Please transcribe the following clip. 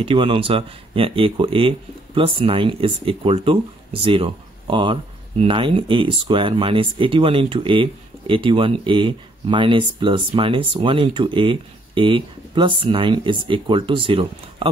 81 आउँछ। यहाँ a को a plus 9 is equal to 0 or 9a square minus 81 into a, 81a minus plus minus 1 into a, a plus 9 is equal to 0। अब।